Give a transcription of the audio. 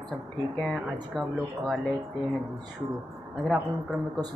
सब ठीक हैं। आज का व्लॉग कर लेते हैं जी शुरू। अगर आप लोगों को।